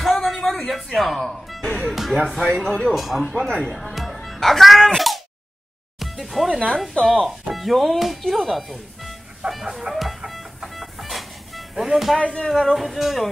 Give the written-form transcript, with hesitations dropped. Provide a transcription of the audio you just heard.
体に悪いやつやん。野菜の量半端ないやん。あかん。でこれなんと4キロだそうです。この体重が64